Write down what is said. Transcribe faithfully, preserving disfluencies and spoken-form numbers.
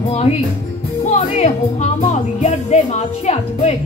欢喜，看你的凤阿嬷伫遐咧嘛，请一尾。